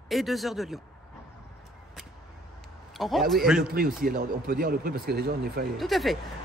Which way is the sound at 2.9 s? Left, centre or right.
Centre.